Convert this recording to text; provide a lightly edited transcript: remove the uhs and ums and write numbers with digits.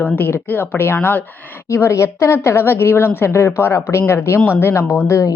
வந்து இருக்குது. அப்படியானால் இவர் எத்தனை தடவை கிரிவலம் சென்றிருப்பார் அப்படிங்கிறதையும் வந்து நம்ம வந்து